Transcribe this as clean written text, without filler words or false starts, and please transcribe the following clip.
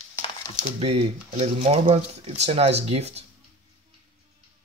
It could be a little more, but it's a nice gift.